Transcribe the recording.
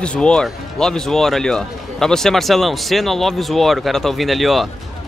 Is War, Love is War ali, ó. Pra você, Marcelão, Senua Love is War, o cara tá ouvindo ali, ó.